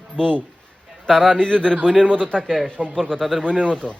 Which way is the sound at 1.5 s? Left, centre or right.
Left.